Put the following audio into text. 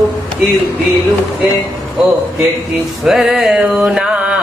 ඉර්බිලු ඒ ඕ කෙටි ස්වර වුණා.